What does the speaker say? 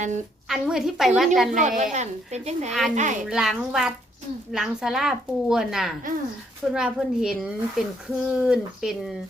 อันมื้อที่ไปวัดนั่นแหละ ว่าซั่นเป็นจังได อัน อ้าย หลังวัด หลังศาลาปูน่ะ เออ เพิ่นว่าเพิ่นเห็นเป็นคลื่นเป็น